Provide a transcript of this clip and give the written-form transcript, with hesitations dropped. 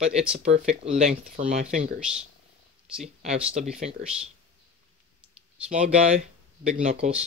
But it's a perfect length for my fingers. See, I have stubby fingers. Small guy, big knuckles.